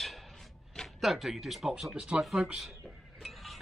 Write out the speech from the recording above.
Don't do your disc bolts up this tight, folks.